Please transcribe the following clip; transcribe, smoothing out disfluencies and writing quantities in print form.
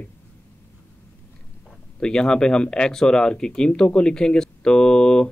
तो यहाँ पे हम x और r की कीमतों को लिखेंगे। तो।